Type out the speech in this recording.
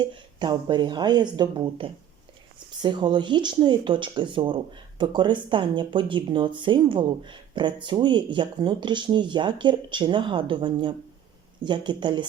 Та оберігає здобуте. З психологічної точки зору використання подібного символу працює як внутрішній якір чи нагадування, як і талісман.